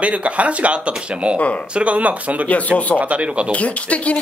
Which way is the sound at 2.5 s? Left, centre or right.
Left.